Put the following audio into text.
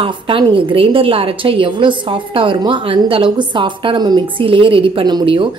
சாஃப்டாக நீங்கள் கிரைண்டரில் அரைச்சா எவ்வளோ சாஃப்டாக வருமோ அந்த அளவுக்கு சாஃப்டாக நம்ம மிக்சிலேயே ரெடி பண்ண முடியும்.